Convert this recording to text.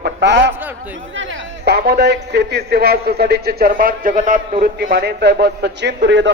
पट्टा. काढतोय मी. सामुदायिक शेती सेवा सोसायटीचे चेअरमन जगन्नाथ निवृत्ती माने साहेब, सचिन दुर्योधन.